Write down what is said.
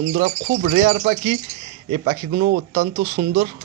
বন্ধুরা, খুব রেয়ার পাখি, এই পাখিগুলো অত্যন্ত সুন্দর।